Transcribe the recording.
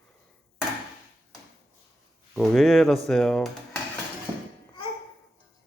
그거 왜 열었어요?